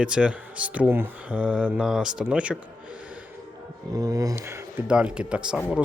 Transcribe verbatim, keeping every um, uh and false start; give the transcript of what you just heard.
Струм на станочок. Педальки так само.